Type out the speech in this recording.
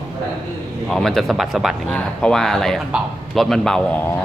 อ๋อ มันจะสะบัดสะบัดอย่างนี้นะครับ เพราะว่าอะไรอะ มันเบา รถมันเบา อ๋อ